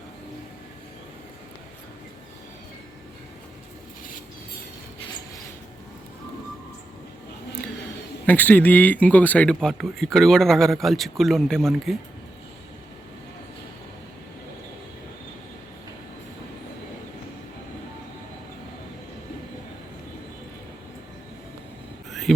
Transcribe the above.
Next ఇది ఇంకొక side part. ఇక్కడ కూడా రకరకాల చిక్కుళ్ళు ఉంటాయి మనకి.